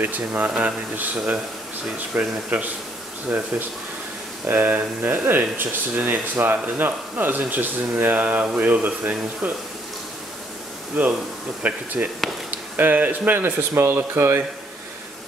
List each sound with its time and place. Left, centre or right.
0.0 s speech: right
11.0 s speech: right